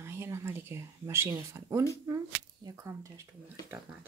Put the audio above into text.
Hier nochmal die Maschine von unten. Hier kommt der Stoffmaterial.